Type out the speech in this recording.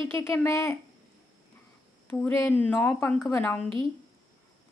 तरीके के मैं पूरे 9 पंख बनाऊंगी।